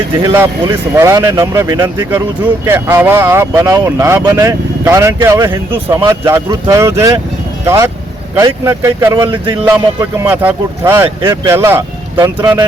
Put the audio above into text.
જિલ્લા પોલીસ વડાને નમ્ર વિનંતી કરું છું કે આવા આ બનાવો ના બને, કારણ કે હવે હિન્દુ સમાજ જાગૃત થયો છે. કંઈક ને કંઈક અરવલ્લી જિલ્લામાં કોઈક માથાકૂટ થાય એ પહેલાં તંત્રને.